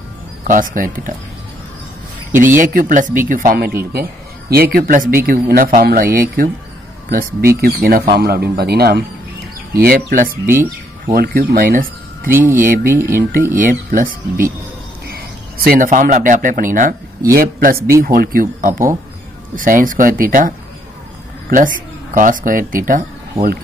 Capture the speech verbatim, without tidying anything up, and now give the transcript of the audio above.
cos square theta. இது a cube plus b cube ஃபார்மேட்டில் இருக்குது. A cube plus b cube என்ன formula? A cube plus b cube என்ன formula அப்படின்னு பார்த்தீங்கன்னா, a plus b whole cube minus three ab into a plus b. So இந்த formula அப்படியே apply பண்ணிங்கன்னா, a plus b whole cube, அப்போது sine square theta plus cos square theta whole.